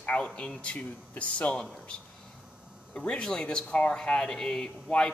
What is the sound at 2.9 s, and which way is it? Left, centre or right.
Speech, centre.